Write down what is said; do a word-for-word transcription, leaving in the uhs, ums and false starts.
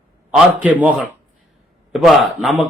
R K மோகன். எப்பா, நமக்கு.